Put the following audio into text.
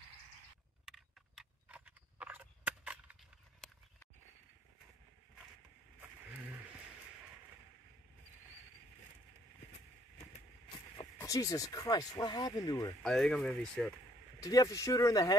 Jesus Christ, what happened to her? I think I'm gonna be sick. Did you have to shoot her in the head?